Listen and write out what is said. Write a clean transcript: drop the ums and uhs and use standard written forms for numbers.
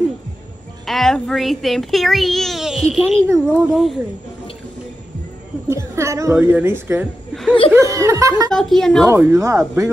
Everything, period. She can't even roll over. I don't. Bro, you any skin? Lucky enough. Bro, you have big.